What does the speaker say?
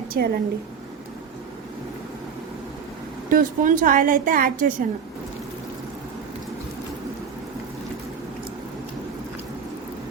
చేయాలండి. 2 spoons oil అయితే add చేశాను.